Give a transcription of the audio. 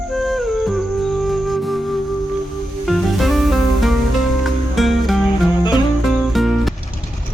মতন।